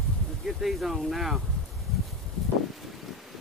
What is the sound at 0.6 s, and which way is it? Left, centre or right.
Speech, centre.